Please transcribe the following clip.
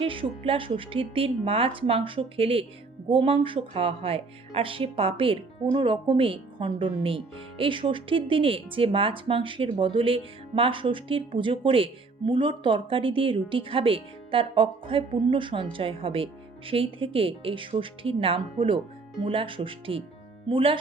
শুক্লা ষষ্ঠীর দিন মাছ মাংস খেলে গোমাংস খাওয়া হয়, আর সে পাপের কোনো রকমে খণ্ডন নেই। এই ষষ্ঠীর দিনে যে মাছ মাংসের বদলে মা ষষ্ঠীর পুজো করে মূলোর তরকারি দিয়ে রুটি খাবে, তার অক্ষয় পুণ্য সঞ্চয় হবে। সেই থেকে এই ষষ্ঠীর নাম হলো মূলা ষষ্ঠী। মূলা।